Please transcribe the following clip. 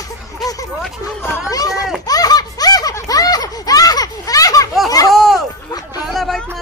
ओहो, पहला बाइट।